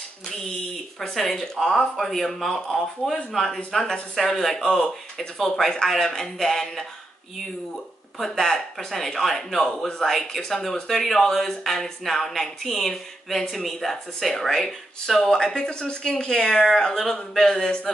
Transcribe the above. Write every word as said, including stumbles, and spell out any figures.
The percentage off or the amount off was not, it's not necessarily like, oh, it's a full price item and then you put that percentage on it. No, it was like if something was thirty dollars and it's now nineteen dollars, then to me that's a sale, right? So I picked up some skincare, a little bit of this, little